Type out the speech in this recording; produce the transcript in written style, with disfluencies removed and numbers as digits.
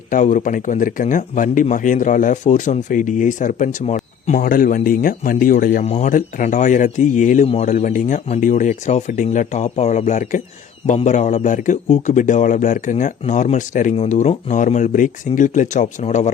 விற்பனைக்கு வந்திருக்குங்க. வண்டி மகேந்திராவில் 475 DI Sarpanch model வண்டிங்க. வண்டியோடைய மாடல் 2007 மாடல் வண்டிங்க. வண்டியோடைய எக்ஸ்ட்ரா ஃபிட்டிங்கில் டாப் அவைலபிளாக இருக்குது, பம்பர் அவைலபிளாக இருக்குது, ஊக்கு பெட் அவைலபிளாக இருக்குங்க. நார்மல் ஸ்டேரிங் வந்து வரும். Normal break, single clutch ஆப்ஷனோட வர.